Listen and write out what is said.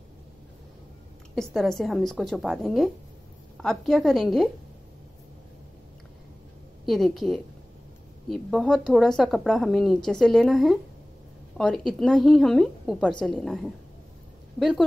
इस तरह से हम इसको छुपा देंगे। अब क्या करेंगे, ये देखिए, ये बहुत थोड़ा सा कपड़ा हमें नीचे से लेना है और इतना ही हमें ऊपर से लेना है, बिल्कुल।